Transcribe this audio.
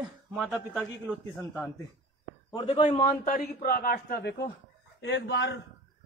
माता पिता की इकलौती संतान थे। और देखो ईमानदारी की पराकाष्ठा देखो, एक बार।